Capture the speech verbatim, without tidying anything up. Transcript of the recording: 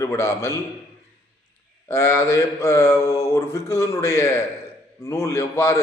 விடாமல் அதை ஒரு ஃபிக்குனுடைய நூல் எவ்வாறு.